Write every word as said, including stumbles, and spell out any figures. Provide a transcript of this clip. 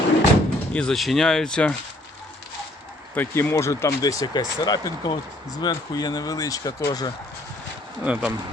І зачиняються. Такі, може, там десь якась царапинка от зверху є невеличка теж. Ну, там.